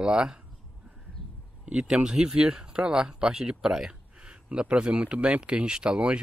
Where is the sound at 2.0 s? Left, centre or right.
Centre.